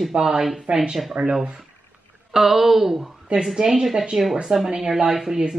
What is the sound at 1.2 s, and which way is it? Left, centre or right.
Speech, right.